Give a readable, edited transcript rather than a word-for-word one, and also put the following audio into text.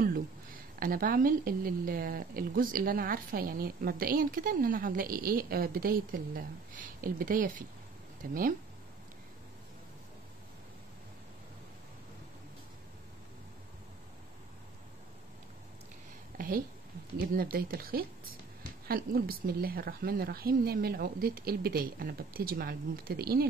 كله. أنا بعمل الجزء اللي أنا عارفه يعني مبدئيا كده ان أنا هلاقي إيه بداية البداية فيه. تمام. اهي جبنا بداية الخيط. هنقول بسم الله الرحمن الرحيم، نعمل عقدة البداية. أنا ببتدي مع المبتدئين.